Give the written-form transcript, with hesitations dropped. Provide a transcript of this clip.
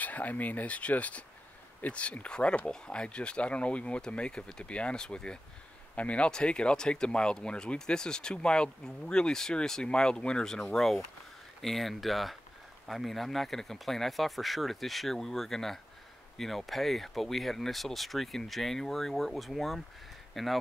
I mean, it's incredible. I don't know even what to make of it, to be honest with you. I mean, I'll take it. I'll take the mild winters. This is two mild, really seriously mild winters in a row. And I mean, I'm not going to complain. I thought for sure that this year we were going to, you know, pay, but we had a nice little streak in January where it was warm, and now